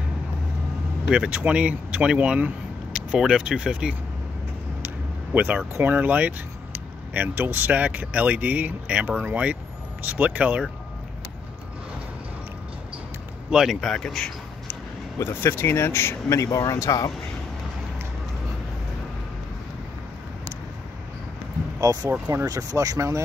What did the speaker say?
We have a 2021 Ford F-250 with our corner light and dual stack LED, amber and white, split color lighting package with a 15-inch mini bar on top. All four corners are flush mounted.